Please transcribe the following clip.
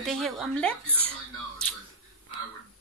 Det her om lidt.